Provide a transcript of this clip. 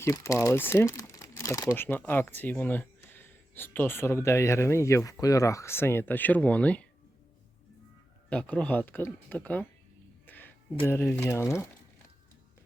Такі палиці. Також на акції вони 149 гривень, є в кольорах синій та червоний. Так, рогатка така дерев'яна.